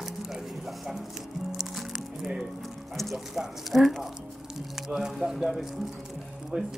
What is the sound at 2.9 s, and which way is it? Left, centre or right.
Speech, centre.